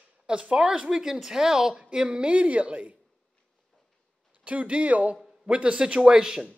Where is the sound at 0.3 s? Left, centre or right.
Right.